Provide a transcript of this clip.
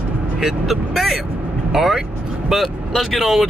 Hit the bell. All right, but let's get on with